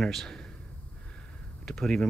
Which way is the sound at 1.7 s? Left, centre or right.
Centre.